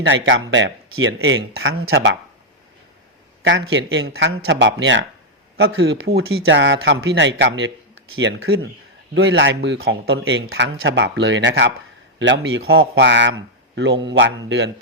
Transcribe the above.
นัยกรรมแบบเขียนเองทั้งฉบับ การเขียนเองทั้งฉบับเนี่ยก็คือผู้ที่จะทำพินัยกรรมเนี่ยเขียนขึ้นด้วยลายมือของตนเองทั้งฉบับเลยนะครับ แล้วมีข้อความลงวันเดือน